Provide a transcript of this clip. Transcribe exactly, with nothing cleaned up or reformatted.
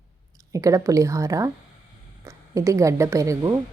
ఇక్కడ పులిహోర, ఇది గడ్డ పెరుగు.